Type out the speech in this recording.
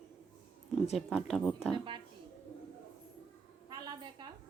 যে পাল্টা বোতা। থালা দেখাও।